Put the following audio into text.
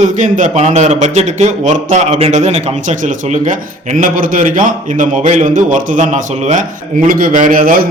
இந்த 12,000 பட்ஜெட்டுக்கு ஒர்த்தா அப்படின்றத எனக்கு கமெண்ட் செக்ஷனில் சொல்லுங்கள். என்னை பொறுத்த வரைக்கும் இந்த மொபைல் வந்து ஒர்த்து தான் நான் சொல்லுவேன். உங்களுக்கு வேறு ஏதாவது